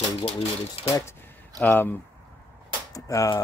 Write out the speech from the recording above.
What we would expect.